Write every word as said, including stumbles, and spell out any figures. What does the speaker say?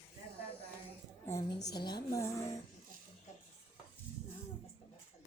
Maraming salamat.